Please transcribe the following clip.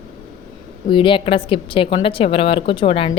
Video ఎక్కడ skip చేయకుండా చివరి వరకు చూడండి.